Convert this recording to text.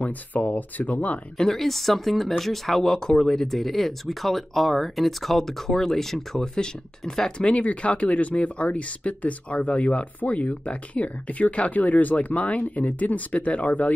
Points fall to the line. And there is something that measures how well correlated data is. We call it R, and it's called the correlation coefficient. In fact, many of your calculators may have already spit this R value out for you back here. If your calculator is like mine and it didn't spit that R value